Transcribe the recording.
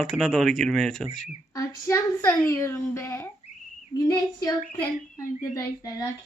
Altına doğru girmeye çalışıyor. Akşam sanıyorum be. Güneş yokken arkadaşlar.